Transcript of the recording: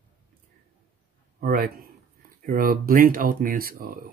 All right, here blinked out means